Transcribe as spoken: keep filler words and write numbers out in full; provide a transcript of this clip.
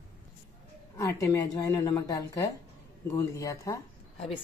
आटे में अजवाइन और नमक डालकर गूंद लिया था। अब इस।